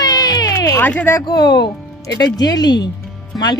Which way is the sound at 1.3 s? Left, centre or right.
Left.